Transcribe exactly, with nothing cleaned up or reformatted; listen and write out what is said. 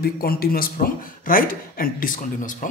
Be continuous from right and discontinuous from.